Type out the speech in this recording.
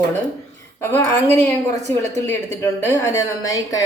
അപ്പോൾ അങ്ങനെ ഞാൻ കുറച്ച് വെളുത്തുള്ളി എടുത്തിട്ടുണ്ട്. അതിനെ നന്നായി